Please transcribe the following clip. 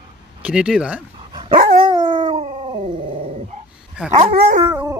Can you do that? Happy?